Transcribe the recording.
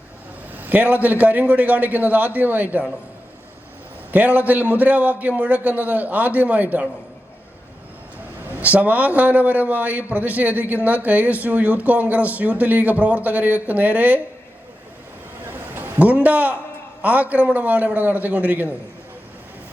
കേരളത്തിൽ കരിങ്കൊടി കാണിക്കുന്നത് ആദ്യമായിട്ടാണ്. കേരളത്തിൽ മുദ്രാവാക്യം മുഴക്കുന്നത് ആദ്യമായിട്ടാണ്. സമാധാനപരമായി പ്രതിഷേധിക്കുന്ന KSU, youth Congress, youth league പ്രവർത്തകർക്ക് നേരെ ഗുണ്ട ആക്രമണമാണ് ഇവിടെ നടത്തിക്കൊണ്ടിരിക്കുന്നത്.